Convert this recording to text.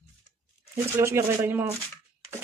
هي كتخليوها شوية غليظة، يعني ما.